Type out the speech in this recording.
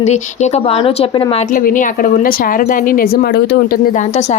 ఇక భాను చెప్పిన మాటలు విని అక్కడ ఉన్న శారదాన్ని నిజం అడుగుతూ ఉంటుంది. దాంతో.